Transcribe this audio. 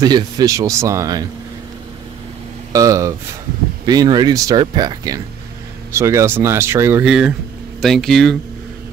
The official sign of being ready to start packing. So we got us a nice trailer here. Thank you.